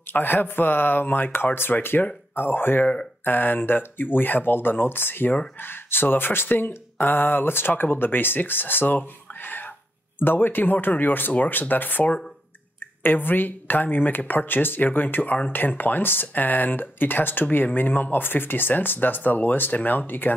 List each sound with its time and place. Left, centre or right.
0.1 s speech: left